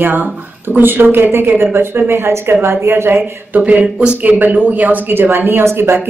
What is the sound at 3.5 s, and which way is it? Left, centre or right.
A woman's voice, right.